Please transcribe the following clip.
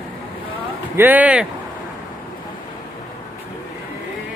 Nggih.